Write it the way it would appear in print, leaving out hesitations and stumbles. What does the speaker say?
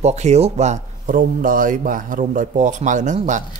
ពណ៌ខៀវបាទរុំដោយបាទរុំដោយពណ៌ខ្មៅហ្នឹងបាទ។